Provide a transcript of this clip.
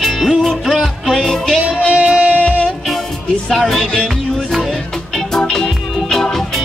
Root rock reggae. It's a reggae music.